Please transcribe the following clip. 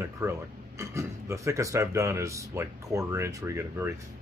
Acrylic. The thickest I've done is like 1/4 inch, where you get a very